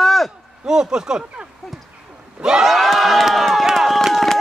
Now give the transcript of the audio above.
Nu, pe Scott!